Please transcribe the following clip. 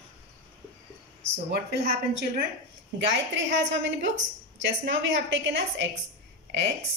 So what will happen, children? Gayatri has how many books? Just now we have taken as X. X.